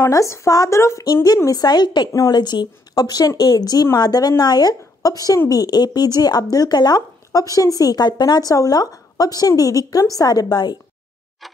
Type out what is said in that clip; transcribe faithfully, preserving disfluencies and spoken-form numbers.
Known as father of Indian missile technology? Option A G Madhavan Nair, option B A P J Abdul Kalam, option C Kalpana Chawla, option D Vikram Sarabhai.